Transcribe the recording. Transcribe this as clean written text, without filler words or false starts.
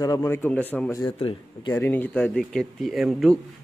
Assalamualaikum dan selamat sejahtera. Okey, hari ni kita ada KTM Duke.